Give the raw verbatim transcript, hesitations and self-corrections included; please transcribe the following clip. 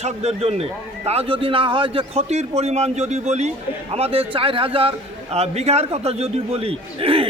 কৃষকদের জন্যে। তা যদি না হয়, যে ক্ষতির পরিমাণ যদি বলি, আমাদের চার হাজার বিঘার কথা যদি বলি।